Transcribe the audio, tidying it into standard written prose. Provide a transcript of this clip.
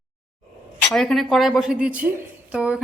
আর এখানে কড়াই বসিয়ে দিয়েছি। তো।